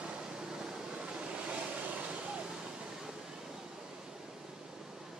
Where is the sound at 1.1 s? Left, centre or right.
Right.